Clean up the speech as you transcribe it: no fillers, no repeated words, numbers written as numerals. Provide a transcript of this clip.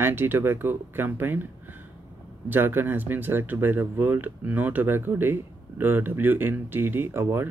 Anti-tobacco campaign. Jharkhand has been selected by the World No Tobacco Day, WNTD award.